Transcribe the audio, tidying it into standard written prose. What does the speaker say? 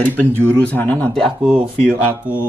Dari penjuru sana nanti aku view, aku.